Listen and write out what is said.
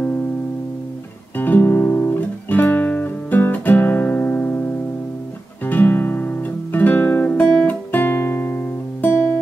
(no speech)